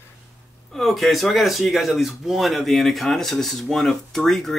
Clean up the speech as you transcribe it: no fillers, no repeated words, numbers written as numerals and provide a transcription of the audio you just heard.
Okay, so I got to see you guys at least one of the anaconda. So this is one of three green.